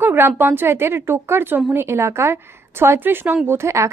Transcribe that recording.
গ্রাম পঞ্চায়েতের টুক্কার চৌমুহনী এলাকার 36 নং বুথে এক